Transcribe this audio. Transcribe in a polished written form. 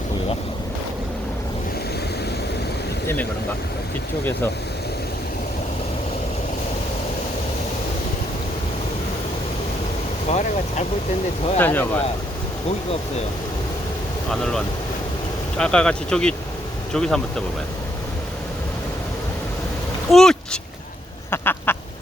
고기가? 이 때문에 그런가? 뒤쪽에서. 저 아래가 잘 보일 텐데 저 다시 아래가 고기가 없어요. 안 올라왔네. 아까 같이 저기서 한번 떠봐봐요. 오!